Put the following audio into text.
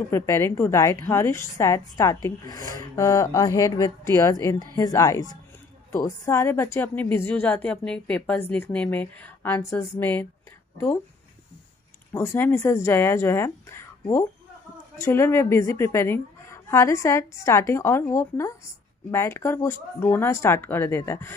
Preparing to write, Harish sat starting ahead with tears in his eyes. तो सारे बच्चे अपने बिजी हो जाते हैं अपने पेपर्स लिखने में, आंसर्स में। तो उसमें मिसेस जया जो है वो children were busy preparing, Harish sat starting, और वो अपना बैठकर वो रोना स्टार्ट कर देता है।